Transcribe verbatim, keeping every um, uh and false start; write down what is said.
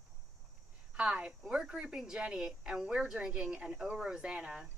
Hi, we're Creeping Jenny, and we're drinking an O Rosanna.